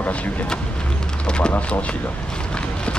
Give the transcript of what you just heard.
共收起来，我把它收起来。